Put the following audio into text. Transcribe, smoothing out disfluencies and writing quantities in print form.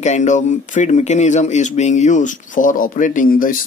Kind of feed mechanism is being used for operating this.